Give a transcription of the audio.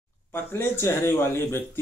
पतले चेहरे वाले व्यक्ति।